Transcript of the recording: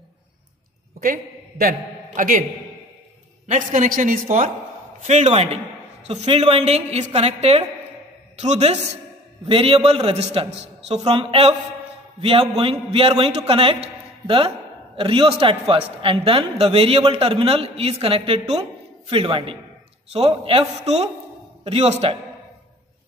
Okay, then again next connection is for field winding. So field winding is connected through this variable resistance. So from F we are going to connect the rheostat first, and then the variable terminal is connected to field winding. So F to rheostat.